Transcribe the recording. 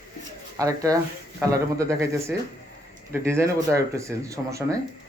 আরেকটা কালারের মধ্যে দেখাইতেছি, এটা ডিজাইনের মধ্যে একটু চেঞ্জ, সমস্যা নেই।